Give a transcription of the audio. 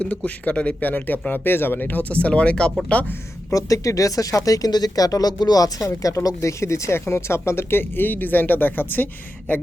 কিন্তু কুশি কাটার এই প্যানেলটি আপনারা পেয়ে যাবেন। এটা হচ্ছে সালোয়ারের কাপড়টা। প্রত্যেকটি ড্রেসের সাথেই কিন্তু যে ক্যাটালগুলো আছে, আমি ক্যাটালগ দেখিয়ে দিচ্ছি। এখন হচ্ছে আপনাদেরকে এই ডিজাইনটা দেখাচ্ছি।